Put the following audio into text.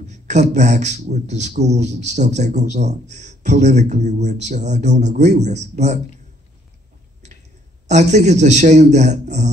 Cutbacks with the schools and stuff that goes on politically, which I don't agree with. But I think it's a shame that